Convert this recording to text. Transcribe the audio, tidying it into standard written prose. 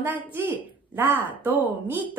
同じラドミと。